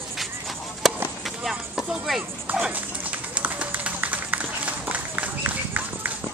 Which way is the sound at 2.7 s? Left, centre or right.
Right.